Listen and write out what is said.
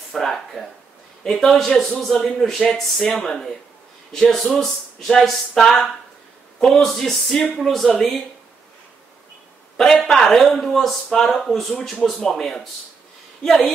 Fraca. Então Jesus ali no Getsêmani, Jesus já está com os discípulos ali, preparando-os para os últimos momentos. E aí